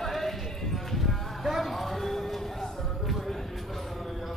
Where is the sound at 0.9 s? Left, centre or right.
Centre.